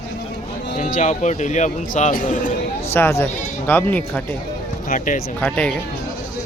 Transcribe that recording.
त्यांची ऑफर ठेवली आपण 6,000 रुपये. 6,000. गाबणी खाटे? खाटे आहे सगळे. खाटे आहे का?